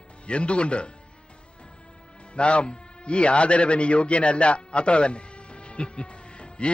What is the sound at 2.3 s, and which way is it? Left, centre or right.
A man's voice, left.